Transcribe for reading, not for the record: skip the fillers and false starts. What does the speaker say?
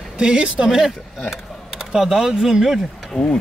Tem isso também? É. Só dá uma desumilde.